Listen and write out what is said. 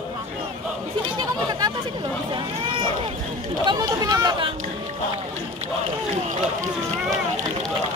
Di sini aja kamu ke atas itu loh bisa. Kamu nutupin yang belakang.